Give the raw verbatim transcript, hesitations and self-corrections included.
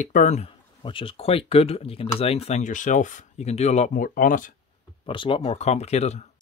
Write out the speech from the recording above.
Lightburn, which is quite good, and you can design things yourself. You can do a lot more on it, but it's a lot more complicated.